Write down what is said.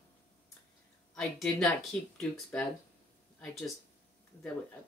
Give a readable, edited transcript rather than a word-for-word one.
I did not keep Duke's bed.